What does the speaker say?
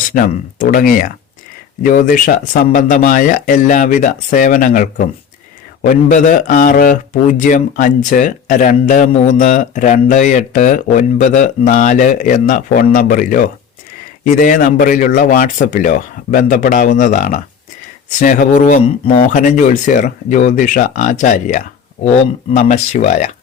പ്രശ്നം തുടങ്ങിയ ജ്യോതിഷ സംബന്ധമായ എല്ലാവിധ സേവനങ്ങൾക്കും 9605232894 എന്ന ഫോൺ നമ്പറിലോ ഇതേ നമ്പറിലുള്ള വാട്സപ്പിലോ ബന്ധപ്പെടാവുന്നതാണ്. സ്നേഹപൂർവം മോഹനൻ ജ്യോത്സ്യർ, ജ്യോതിഷ ആചാര്യ. ഓം നമഃ ശിവായ.